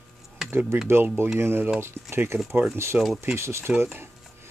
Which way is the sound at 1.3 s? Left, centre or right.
Right.